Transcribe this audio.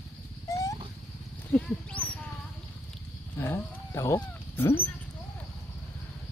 Hả? Tổ. Ừ.